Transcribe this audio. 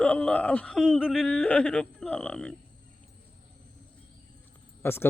আল্লাহ, আলহামদুলিল্লাহ রাব্বিল আলামিন। আজকে।